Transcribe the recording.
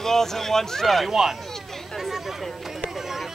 Balls and one strike. 1.